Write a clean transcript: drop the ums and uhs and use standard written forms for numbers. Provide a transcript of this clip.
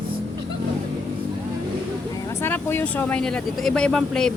Ayan, masarap po yung siomay nila dito. Iba-ibang flavor.